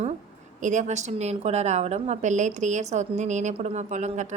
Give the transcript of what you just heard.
ఇదే first time నేను కూడా రావడం. మా పెళ్ళై 3 ఇయర్స్ అవుతుంది. నేను ఎప్పుడు మా పొలం గట్రా.